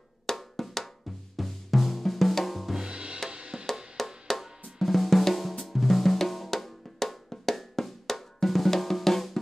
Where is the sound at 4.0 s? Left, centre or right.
Centre.